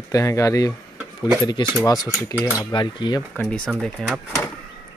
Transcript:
सकते हैं गाड़ी पूरी तरीके से वॉश हो चुकी है। आप गाड़ी की अब कंडीशन देखें आप।